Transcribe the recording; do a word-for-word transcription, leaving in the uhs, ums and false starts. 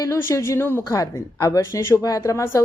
શિવજીનું મુખારવિંદ. આ વર્ષની શોભાયાત્રામાં સૌ.